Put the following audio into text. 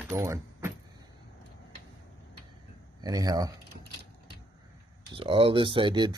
Going. Anyhow, this is all this I did.